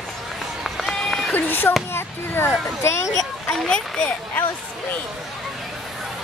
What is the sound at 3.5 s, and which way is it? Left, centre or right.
Speech, centre.